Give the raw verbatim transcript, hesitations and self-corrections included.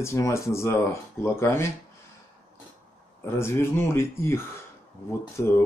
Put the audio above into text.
Внимательно за кулаками. Развернули их вот.